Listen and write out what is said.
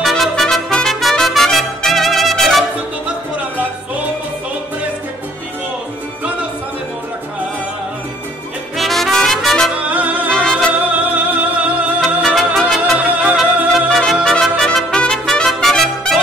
Pero eso no más por hablar, somos hombres que cumplimos, no nos sabemos rajar.